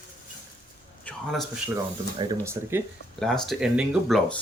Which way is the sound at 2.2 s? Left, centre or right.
Centre.